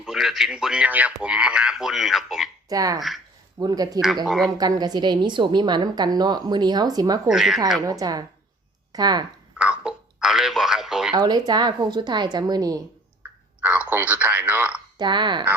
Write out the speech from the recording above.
บุญกฐินบุญใหญ่ครับผม มหาบุญครับผม จ้า บุญกฐินก็รวมกันก็สิได้มีโชคมีหมานำกันเนาะ มื้อนี้เฮาสิมาโค้งสุดท้ายเนาะจ้า ค่ะ เอาเลยบ่ครับผม เอาเลยจ้า โค้งสุดท้ายจ้ามื้อนี้ เอาโค้งสุดท้ายเนาะ จ้า เอา